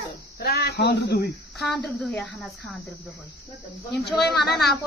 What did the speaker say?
خانٛدرٕ دۄہٕے۔ خانٛدرُک دۄہٕے، اہن حظ، خانٛدرُک دۄہٕے۔ یِم چھِ وۄنۍ وَنان۔